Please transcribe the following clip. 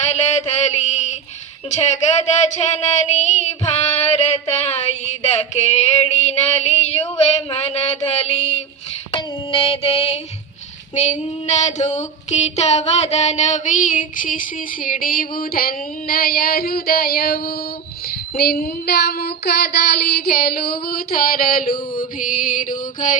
ನೆಲದಲ್ಲಿ ಜಗದ ಜನನಿ ಭಾರತ, ಇದ ಕೇಳಿ ನಲಿಯುವೆ ಮನದಲ್ಲಿ. ಅನ್ನೆದೆ ನಿನ್ನ ದುಃಖಿತ ವದನ ವೀಕ್ಷಿಸಿ ಸಿಡಿವುದನ್ನಯ ಹೃದಯವು, ನಿನ್ನ ಮುಖದಲ್ಲಿ ಗೆಲುವು ತರಲು ಭೀರುಗೈ.